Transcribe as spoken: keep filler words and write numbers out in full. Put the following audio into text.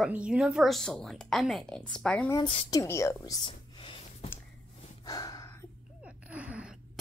From Universal and Emmett and Spider-Man Studios.